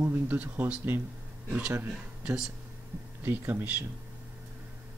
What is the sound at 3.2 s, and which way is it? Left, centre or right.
Speech, right.